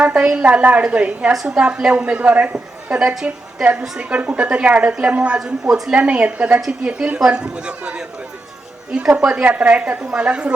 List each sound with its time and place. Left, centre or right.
0.0 s a woman's voice: centre
1.3 s a man's voice: centre
1.5 s a woman's voice: centre
5.4 s speech: centre
5.9 s a woman's voice: right